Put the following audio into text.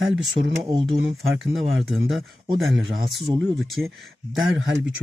Bir sorunu olduğunun farkında vardığında o denli rahatsız oluyordu ki derhal bir